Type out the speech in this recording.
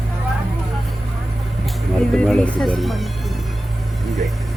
மரத்து மேலே இருக்கு பாருங்க. இங்கே.